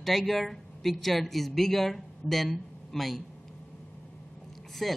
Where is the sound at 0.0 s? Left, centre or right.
Centre.